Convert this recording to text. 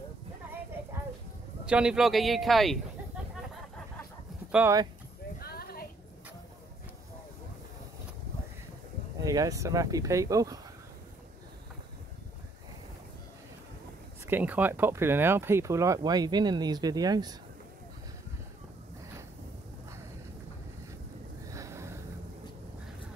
Johnny Vlogger UK. Bye. There you go, some happy people. It's getting quite popular now. People like waving in these videos.